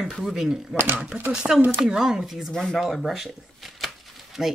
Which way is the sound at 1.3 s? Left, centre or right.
Centre.